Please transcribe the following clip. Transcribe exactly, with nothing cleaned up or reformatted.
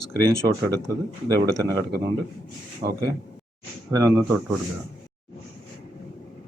Screenshot എടുത്തത് ഇതെവിടെ തന്നെ കിടക്കുന്നുണ്ട്. ഓക്കെ, അതിനൊന്ന് തൊട്ട് കൊടുക്കുക.